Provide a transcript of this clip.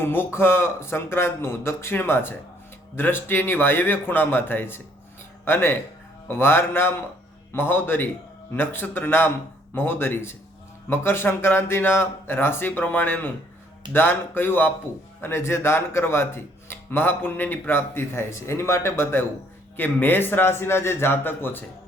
મુખ સંક્રાંતનું દક્ષિણમાં છે, દ્રષ્ટિ એની વાયવ્ય ખૂણામાં થાય છે અને વાર નામ મહોદરી, નક્ષત્ર નામ મહોદરી છે. મકર સંક્રાંતિના રાશિ પ્રમાણેનું દાન કયું આપવું અને જે દાન કરવાથી મહાપુણ્યની પ્રાપ્તિ થાય છે એની માટે બતાવ્યું કે મેષ રાશિના જે જાતકો છે.